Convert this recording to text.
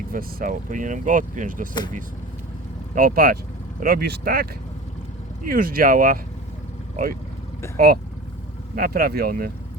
Wessało. Powinienem go odpiąć do serwisu. No patrz, robisz tak i już działa. Oj, o, naprawiony.